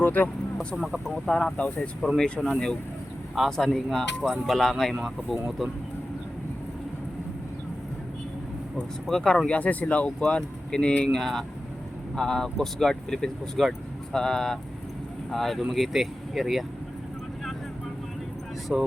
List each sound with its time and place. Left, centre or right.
0.0 s speech: left
1.3 s speech: centre
3.3 s speech: centre
9.0 s speech: centre
18.7 s speech: centre